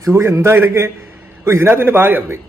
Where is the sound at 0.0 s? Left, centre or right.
Right.